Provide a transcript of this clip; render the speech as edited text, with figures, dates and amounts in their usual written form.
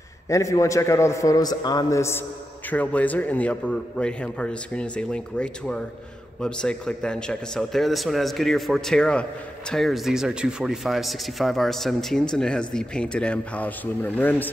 And if you want to check out all the photos on this Trailblazer, in the upper right-hand part of the screen is a link right to our website. Click that and check us out there. This one has Goodyear Fortera tires. These are 245 65 R17s, and it has the painted and polished aluminum rims.